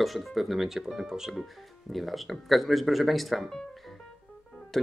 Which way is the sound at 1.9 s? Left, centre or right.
Centre.